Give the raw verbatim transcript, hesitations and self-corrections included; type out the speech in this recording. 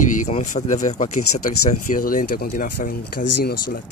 Come il fatto di avere qualche insetto che si è infilato dentro e continua a fare un casino sulla